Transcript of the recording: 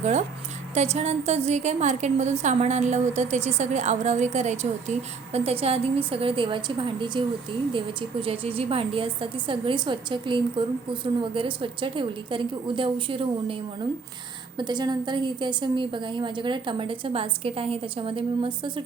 सगळं. त्याच्यानंतर जे काही मार्केटमधून सामान आणलं होतं त्याची सगळी आवरावरी करायची होती. पण त्याच्या आधी मी सगळे देवाची भांडी जी होती, देवाची पूजाची जी भांडी असतात ती सगळी स्वच्छ क्लीन करून पुसून वगैरे स्वच्छ ठेवली, कारण की उद्या उशीर होऊ नये म्हणून. मग त्याच्यानंतर ही ते असं मी बघा, हे माझ्याकडे टमाट्याचं बास्केट आहे, त्याच्यामध्ये मी मस्त असं.